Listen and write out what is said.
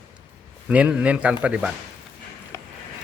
เน้นการปฏิบัติ